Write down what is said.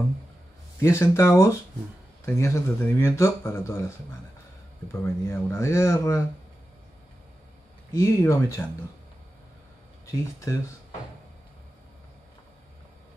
10 centavos tenías entretenimiento para toda la semana. Después venía una de guerra y iba mechando. Chistes.